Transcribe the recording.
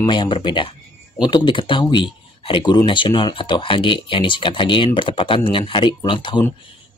Yang berbeda. Untuk diketahui, Hari Guru Nasional atau HG yang disingkat HGN bertepatan dengan hari ulang tahun.